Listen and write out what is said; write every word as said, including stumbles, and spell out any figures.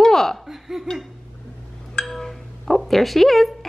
Cool. Oh, there she is.